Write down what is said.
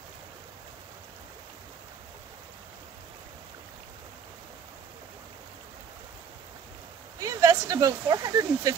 We invested about $450